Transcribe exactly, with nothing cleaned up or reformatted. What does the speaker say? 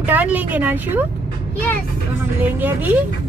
Turn लेंगे ना Anshu? Yes. तो हम लेंगे अभी।